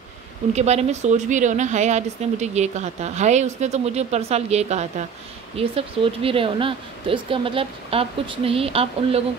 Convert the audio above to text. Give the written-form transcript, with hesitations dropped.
उनके बारे में सोच भी रहे हो ना, हाय आज इसने मुझे ये कहा था, हाय उसने तो मुझे पर साल ये कहा था, ये सब सोच भी रहे हो ना, तो इसका मतलब आप कुछ नहीं, आप उन लोगों।